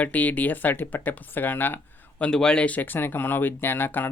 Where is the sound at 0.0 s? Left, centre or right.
Centre.